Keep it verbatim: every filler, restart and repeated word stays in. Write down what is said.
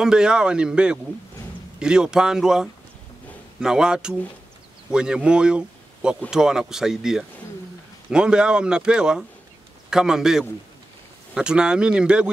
Ng'ombe hawa ni mbegu iliyopandwa na watu wenye moyo wa kutoa na kusaidia. Ng'ombe hawa mnapewa kama mbegu, na tunaamini mbegu.